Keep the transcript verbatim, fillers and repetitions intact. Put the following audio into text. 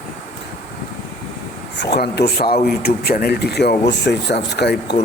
Sukanta Sau YouTube চ্যানেলটিকে অবশ্যই subscribe করুন।